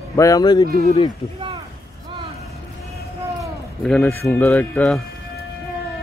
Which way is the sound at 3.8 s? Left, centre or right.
Centre.